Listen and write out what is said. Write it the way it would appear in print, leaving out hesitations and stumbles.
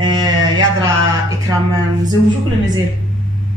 يا درا إكرام نزوجوك ولا مازال؟